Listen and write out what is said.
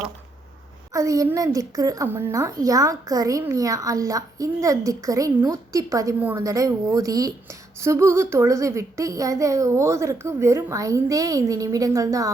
அது என்ன திக்ரு அப்படின்னா, யா கரீம் யா அல்லா. இந்த திக்கரை 113 தடவை ஓதி சுபுகு தொழுது விட்டு அதை ஓதுறதுக்கு வெறும் 5 நிமிடங்கள் தான்.